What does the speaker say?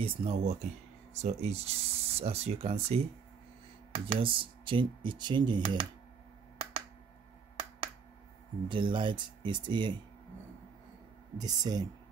It's not working. So it's, as you can see, it just change, it's changing here. The light is still the same.